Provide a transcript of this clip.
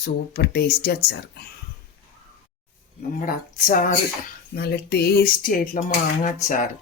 Super tasty അച്ചാർ. നമ്മുടെ അച്ചാർ നല്ല ടേസ്റ്റി ആയിട്ടുള്ള മാങ്ങ അച്ചാർ.